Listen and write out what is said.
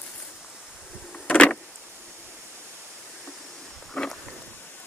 (no speech)